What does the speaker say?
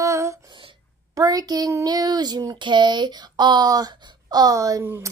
Breaking news, UK.